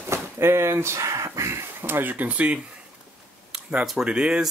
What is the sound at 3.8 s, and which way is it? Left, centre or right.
Speech, centre.